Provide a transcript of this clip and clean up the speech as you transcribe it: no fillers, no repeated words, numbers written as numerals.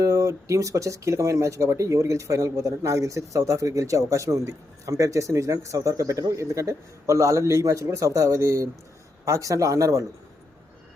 టీమ్స్కి వచ్చేసి కీలకమైన మ్యాచ్ కాబట్టి ఎవరు గెలిచి ఫైనల్కి పోతారంటే నాకు తెలిసి సౌత్ ఆఫ్రికా గెలిచే అవకాశమే ఉంది. కంపేర్ చేస్తే New Zealand south Africa better. ఎందుకంటే వాళ్ళు ఆల్రెడీ లీగ్ మ్యాచ్లు కూడా అది పాకిస్తాన్లో ఆడినారు వాళ్ళు.